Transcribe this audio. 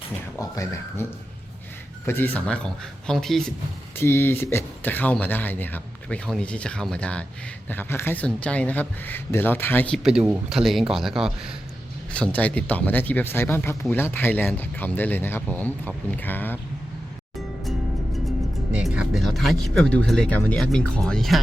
เนี่ยครับออกไปแบบนี้ เพื่อที่สามารถของห้องที่ 10ที่ 11 จะเข้ามาได้เนี่ยครับเป็นห้องนี้ที่จะเข้ามาได้นะครับหากใครสนใจนะครับ เดี๋ยวเราท้ายคลิปไปดูทะเลกันก่อนแล้วก็ สนใจติดต่อมาได้ที่เว็บไซต์บ้านพักพูลวิลล่าไทยแลนด์ .com ได้เลยนะครับผมขอบคุณครับ เนี่ยครับเดี๋ยวเราท้ายคลิปไปดูทะเลกันวันนี้แอดมินขออนุญาต